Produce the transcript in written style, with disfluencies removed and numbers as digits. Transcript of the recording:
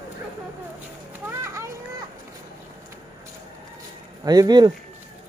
Kak, ayo. Ayo, Bil.